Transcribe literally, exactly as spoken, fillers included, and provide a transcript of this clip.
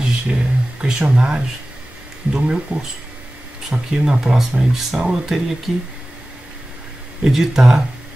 Questionários do meu curso. Só que na próxima edição eu teria que editar.